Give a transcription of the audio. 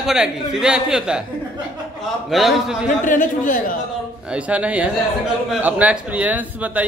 हो रहा है कि सीधे ऐसे होता है, गजब स्थिति। फिर ट्रेनें छूट जाएगा। ऐसा नहीं है, अपना एक्सपीरियंस बताइए।